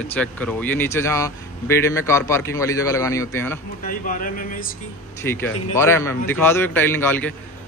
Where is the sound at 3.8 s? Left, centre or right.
Left.